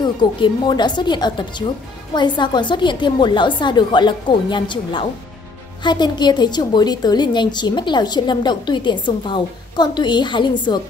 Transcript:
Tử Cổ Kiếm Môn đã xuất hiện ở tập trước, ngoài ra còn xuất hiện thêm một lão gia được gọi là Cổ Nham trưởng lão. Hai tên kia thấy trưởng bối đi tới liền nhanh trí mách lèo chuyện Lâm Động tùy tiện xông vào, còn tùy ý hái linh dược.